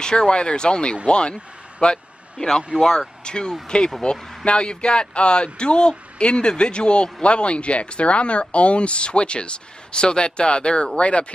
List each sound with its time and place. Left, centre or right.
0.0 s a man's voice: left
3.3 s a man's voice: left